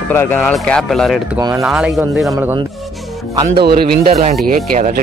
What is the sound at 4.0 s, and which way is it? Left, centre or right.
A man's voice, right.